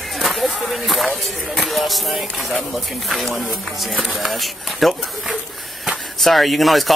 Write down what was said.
Did you guys get any wallets from Indy last night? Because I'm looking for one with Xander Dash. Nope. Sorry, you can always call.